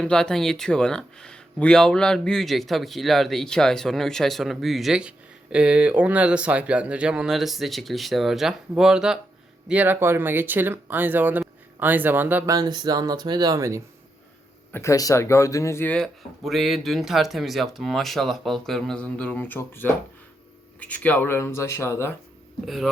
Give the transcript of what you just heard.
Zaten yetiyor bana. Bu yavrular büyüyecek. Tabii ki ileride 2 ay sonra, 3 ay sonra büyüyecek. Onları da sahiplendireceğim. Onları da size çekilişte vereceğim. Bu arada diğer akvaryuma geçelim. Aynı zamanda ben de size anlatmaya devam edeyim. Arkadaşlar, gördüğünüz gibi burayı dün tertemiz yaptım. Maşallah balıklarımızın durumu çok güzel. Küçük yavrularımız aşağıda.